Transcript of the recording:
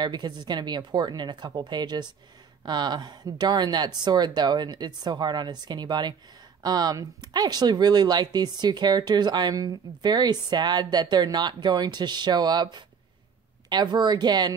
Because it's going to be important in a couple pages. Darn that sword, though, and it's so hard on his skinny body. I actually really like these two characters. I'm very sad that they're not going to show up ever again.